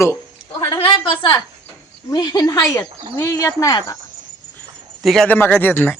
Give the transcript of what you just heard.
थोडं नाही, बसा. मी नाही येत, मी येत नाही आता. ती काय ते मागात येत नाही.